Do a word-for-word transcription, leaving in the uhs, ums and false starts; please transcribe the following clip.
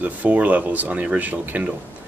The four levels on the original Kindle.